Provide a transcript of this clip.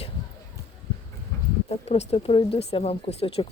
Так просто пройдуся вам кусочок.